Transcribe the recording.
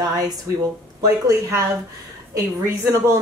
So we will likely have a reasonable